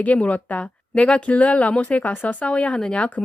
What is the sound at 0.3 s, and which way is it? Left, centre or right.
Speech, left.